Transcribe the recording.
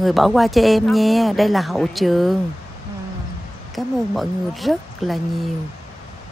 Người bỏ qua cho em nha, đây là hậu trường. Cảm ơn mọi người rất là nhiều.